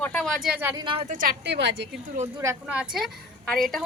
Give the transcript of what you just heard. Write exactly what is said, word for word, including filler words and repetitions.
কটা বাজে জানি না, হয়তো চারটে বাজে, কিন্তু রোদ্দুর এখনো আছে। আর এটা।